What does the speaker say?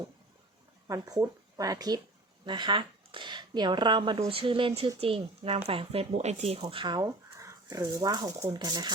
วันพุธวันอาทิตย์นะคะ เดี๋ยวเรามาดูชื่อเล่นชื่อจริง นามแฝง Facebook IG ของเขา หรือว่าของคุณกันนะคะ